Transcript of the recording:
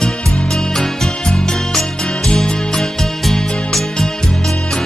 (no speech)